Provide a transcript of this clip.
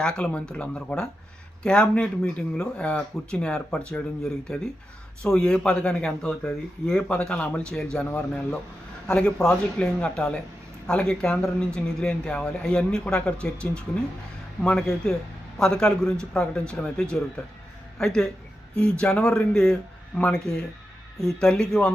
శాఖల మంత్రులందరూ కూడా క్యాబినెట్ మీటింగ్లో కూర్చుని ఏర్పాటు చేయడం జరుగుతుంది. సో ఏ పథకానికి ఎంత అవుతుంది, ఏ పథకాలు అమలు చేయాలి జనవరి నెలలో, అలాగే ప్రాజెక్టులు ఏం కట్టాలి, అలాగే కేంద్రం నుంచి నిధులు ఏం తేవాలి, అవన్నీ కూడా అక్కడ చర్చించుకుని మనకైతే పథకాల గురించి ప్రకటించడం అయితే జరుగుతుంది. అయితే ఈ జనవరి 2 మనకి ఈ తల్లికి